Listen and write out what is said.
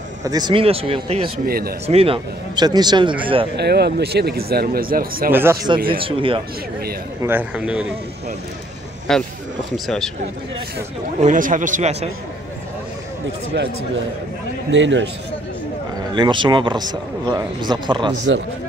هذه سمينه شوية، نقية شوية. سمينه. سمينه مشات نيشان للجزار. ايوا ماشي الجزار، مازال خصها. مازال خصها تزيد شوية. شوية. الله يرحمنا والديك. 1025 درهم. وهنا شحال باش تباعت؟ ديك تبعت ب 22. اللي مرسومه بالزرق في الراس. الزرق.